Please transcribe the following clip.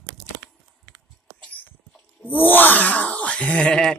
Wow!